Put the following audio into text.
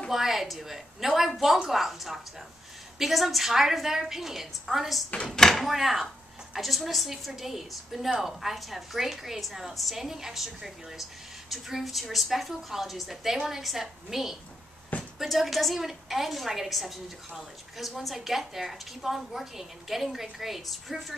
Why I do it. No, I won't go out and talk to them. Because I'm tired of their opinions. Honestly, I'm worn out. I just want to sleep for days. But no, I have to have great grades and have outstanding extracurriculars to prove to respectable colleges that they want to accept me. But Doug, it doesn't even end when I get accepted into college, because once I get there, I have to keep on working and getting great grades to prove to